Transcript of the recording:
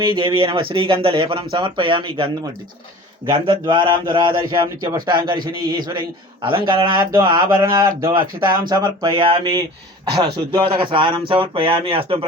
దేవి నమ శ్రీగంధలేపనం సమర్పయామి. గంధం గంధద్వారాం దురాదర్శాం నిత్యపుష్టాంకర్షిణి ఈశ్వరి అలంకరణార్థం ఆభరణార్థం అక్షితాం సమర్పయామి. శుద్ధోదక స్నానం సమర్పయామి. హస్తం.